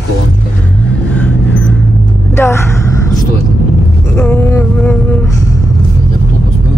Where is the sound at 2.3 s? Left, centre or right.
Centre.